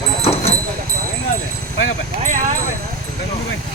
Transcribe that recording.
పైన.